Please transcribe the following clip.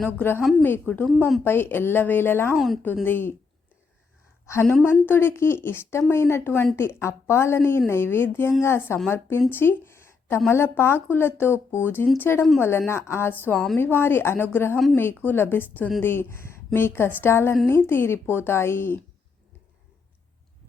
అనుగ్రహం మీ కుటుంబంపై ఎల్లవేళలా ఉంటుంది. హనుమంతుడికి ఇష్టమైనటువంటి అప్పాలని నైవేద్యంగా సమర్పించి తమలపాకులతో పూజించడం వలన ఆ స్వామివారి అనుగ్రహం మీకు లభిస్తుంది. మీ కష్టాలన్నీ తీరిపోతాయి.